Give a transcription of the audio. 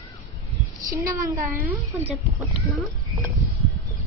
சின்ன வெங்காயம் கொஞ்சம் போட்டுக்கலாம்.